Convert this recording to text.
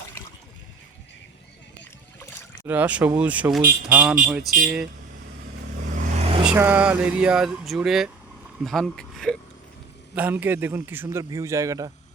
সবুজ সবুজ ধান হয়েছে, বিশাল এরিয়া জুড়ে ধানকে দেখুন কি সুন্দর ভিউ জায়গাটা।